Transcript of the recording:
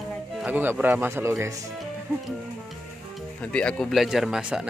Aku nggak pernah masak loh guys. Nanti aku belajar masak.